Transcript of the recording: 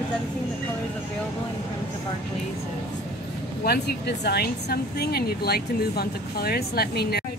Presenting the colors available in terms of our glazes. Once you've designed something and you'd like to move on to colors, let me know.